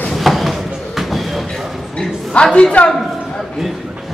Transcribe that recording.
10 წამი.